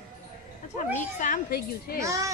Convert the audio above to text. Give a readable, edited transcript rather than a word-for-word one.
અચ્છા, મિક્સ આમ થઈ ગયું છે.